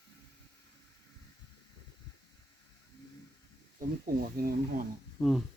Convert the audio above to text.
ตัวมันพุ่งออกยังไงมันฮ้อนอะ